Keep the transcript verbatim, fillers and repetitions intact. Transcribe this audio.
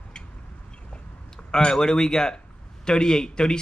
All right, what do we got? thirty-eight, thirty.